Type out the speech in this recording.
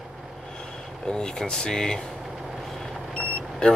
And you can see.